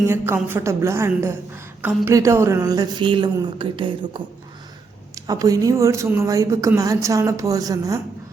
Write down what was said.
நீங்கள் கம்ஃபர்டபுளாக அண்டு கம்ப்ளீட்டாக ஒரு நல்ல ஃபீல் உங்ககிட்ட இருக்கும். அப்போ யூனிவர்ஸ் உங்கள் வைபுக்கு மேட்சான பர்சனை.